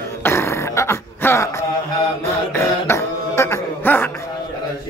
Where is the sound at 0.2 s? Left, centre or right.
Left.